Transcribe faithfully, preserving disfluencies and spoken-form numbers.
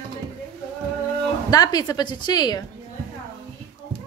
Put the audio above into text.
Dá a pizza pra titia?